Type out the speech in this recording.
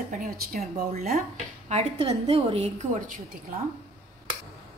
பண்ணி வச்சுட்டேன் ஒரு பவுலில். அடுத்து வந்து ஒரு எக்கு உடச்சி ஊற்றிக்கலாம்.